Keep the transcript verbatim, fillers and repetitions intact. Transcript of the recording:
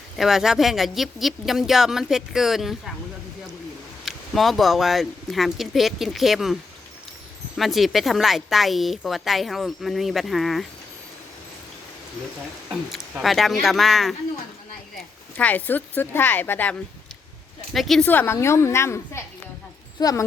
แต่ว่าซาวแพงก็ยิบยิบยอมยอมมันเผ็ดเกิน สั่งมือเชื่อบุหรี่ หมอบอกว่าห้ามกินเผ็ดกินเค็ม มันสิไปทำลายไตเพราะว่าไตเฮามันมีปัญหา ปลาดำก็มา ถ่ายสุดสุดถ่ายปลาดำแล้วกินส่วนมังย่อมน้ำ แซ่บอีกแล้วค่ะ ส่วนมัง